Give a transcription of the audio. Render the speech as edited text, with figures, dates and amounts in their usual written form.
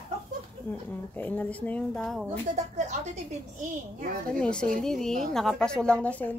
Kaya inalis na yung dahon. Dadakkel ato ti bini. Ano yung celery? Nakapasulang na celery.